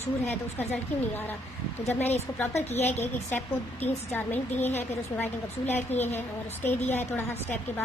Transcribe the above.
है तो उसका रिजल्ट क्यों नहीं आ रहा। तो जब मैंने इसको प्रॉपर किया है कि एक एक स्टेप को 3 से 4 मिनट दिए हैं, फिर उसमें whitening capsule add किए हैं और स्टे दिया है थोड़ा हर स्टेप के बाद।